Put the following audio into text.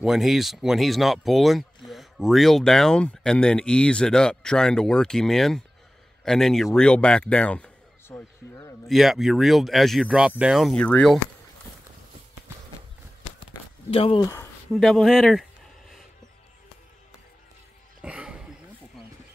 When he's not pulling, reel down and then ease it up, trying to work him in, and then you reel back down. So like here and then Yeah, you reel as you drop down, you reel. Double header.